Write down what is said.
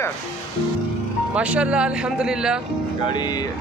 माशाअल्लाह अल्हम्दुलिल्लाह। गाड़ी।